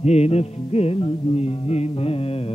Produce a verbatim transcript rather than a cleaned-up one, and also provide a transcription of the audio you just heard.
هنا في قلبي هنا.